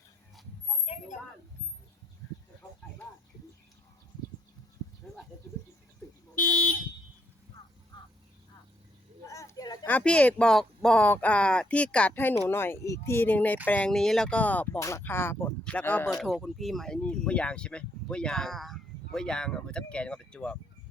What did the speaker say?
อ่ะพี่เอกบอกที่กัดให้หนูหน่อยอีกทีหนึ่งในแปลงนี้แล้วก็บอกราคาบทแล้วก็เบอร์โทรคุณพี่ใหม่ ไอ้นี่ห้วยยางใช่ไหมห้วยยาง ค่ะ ห้วยยางอำเภอทับแก่จังหวัดประจวบ